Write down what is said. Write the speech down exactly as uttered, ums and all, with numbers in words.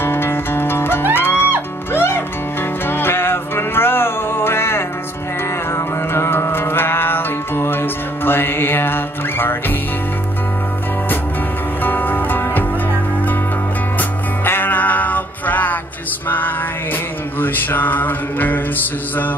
Rev Monroe and his Pamina Valley Boys play at the party. And I'll practice my English on nurses of.